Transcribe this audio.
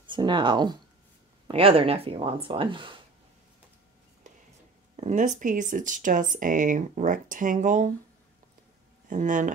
So now my other nephew wants one. In this piece, it's just a rectangle, and then